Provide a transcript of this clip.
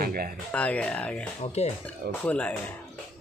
आ गया, आ गया। Okay. Full आ गया।